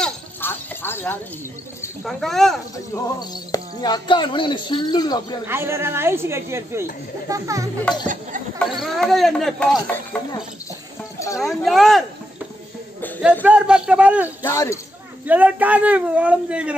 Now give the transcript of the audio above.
தங்கா, ஐயோ நீ அக்கா எனக்கு சில்லுன்னு அப்படியே அதுல ஐஸ் கட்டி எடுத்து வை. நன்றாக என்னை பார். நான் யார்? எப்பேற்பட்டவள்? யாரு? எதற்காக விவாதம் செய்கிறேன்?